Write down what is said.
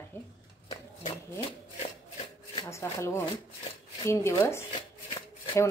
आहे. आणि हे असं हलवून 3 दिवस.